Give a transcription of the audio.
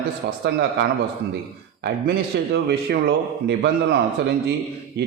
స్పష్టంగా కానవస్తుంది. అడ్మినిస్ట్రేటివ్ విషయంలో నిబంధనలను అనుసరించి.